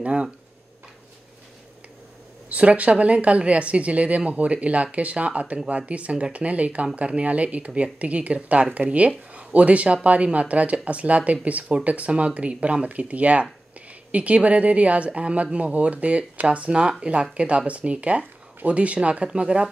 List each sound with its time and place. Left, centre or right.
0.0 s speech: right
2.5 s a woman's voice: right